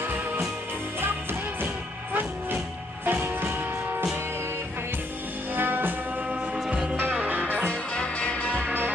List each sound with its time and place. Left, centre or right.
3.1 s music: right
5.5 s music: right
7.0 s music: right
7.5 s music: left